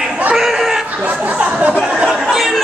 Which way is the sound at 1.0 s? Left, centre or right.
Right.